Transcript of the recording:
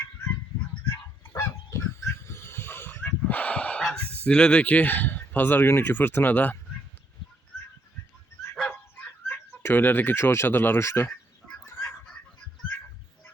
Zile'deki pazar günkü fırtınada köylerdeki çoğu çadırlar uçtu.